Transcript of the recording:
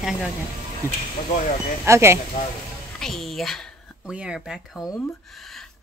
I go again. Go here, okay? Okay. Hi. We are back home.